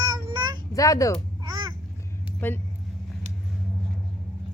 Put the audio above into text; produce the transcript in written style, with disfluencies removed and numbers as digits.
जाधव. पण.